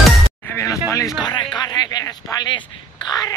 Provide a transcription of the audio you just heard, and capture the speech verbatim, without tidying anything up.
Vienen los polis, corre, corre, vienen los polis, corre.